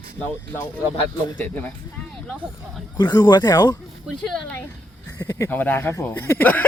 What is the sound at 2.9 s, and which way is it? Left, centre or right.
Speech, left.